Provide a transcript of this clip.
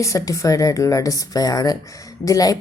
Certified ആയിട്ടുള്ള display ആണ്. ഇതിൽ.